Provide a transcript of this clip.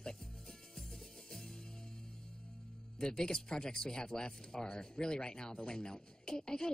The biggest projects we have left are really right now the windmill. Okay, I got.